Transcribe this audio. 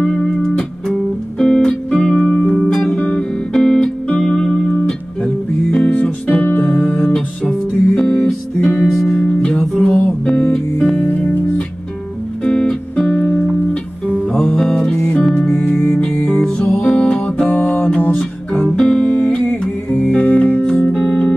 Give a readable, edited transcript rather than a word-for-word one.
Ελπίζω στο τέλος αυτής της διαδρομής να μην μείνει ζωντανός κανείς.